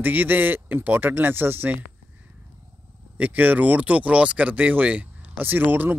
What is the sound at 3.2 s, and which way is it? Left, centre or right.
Speech, right.